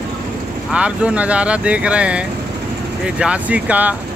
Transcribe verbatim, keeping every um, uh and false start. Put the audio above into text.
आप जो नज़ारा देख रहे हैं ये झांसी का।